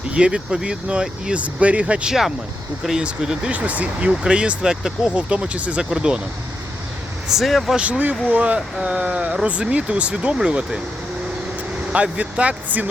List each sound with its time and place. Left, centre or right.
0.1 s speech: centre
2.0 s speech: centre
3.5 s speech: right
7.3 s speech: centre
7.8 s speech: right
12.1 s speech: right